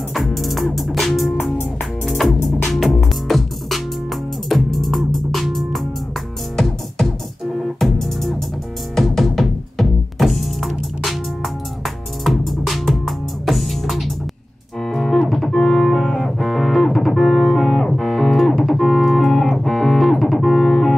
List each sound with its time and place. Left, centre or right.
0.1 s music: centre
1.3 s music: left
1.8 s music: centre